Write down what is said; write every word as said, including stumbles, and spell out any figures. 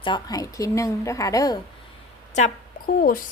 เจาะให้ที่หนึ่งเด้อค่ะเด้อ จับคู่